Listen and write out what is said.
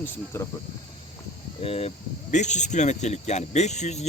Misin bu tarafı? 500 kilometrelik, yani 500.